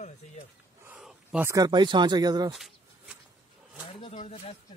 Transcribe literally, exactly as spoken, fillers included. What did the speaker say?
बस कर भाई, छां चाहिए जरा।